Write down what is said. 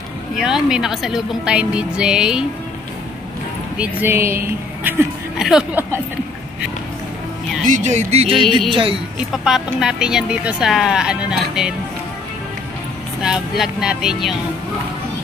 Yan, may nakasalubong tayong DJ. DJ. Ano ba? Yan. DJ, DJ, DJ. Ipapatong natin yan dito sa ano natin. Sa vlog natin yung.